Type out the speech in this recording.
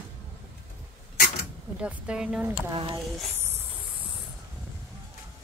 Good afternoon, guys.